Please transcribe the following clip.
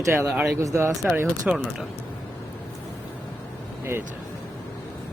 এটা 2.5 গজ দেওয়া আছে। আর এই হচ্ছে ওড়নাটা, এই যে।